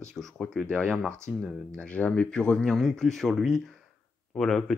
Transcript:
Parce que je crois que derrière, Martin n'a jamais pu revenir non plus sur lui. Voilà,